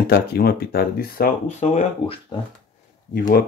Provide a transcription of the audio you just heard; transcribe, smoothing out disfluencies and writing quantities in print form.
Tá aqui uma pitada de sal, o sal é a gosto, tá? E vou